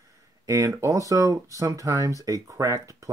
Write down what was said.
And also sometimes a cracked